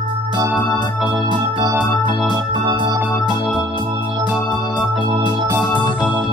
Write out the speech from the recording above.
(no speech)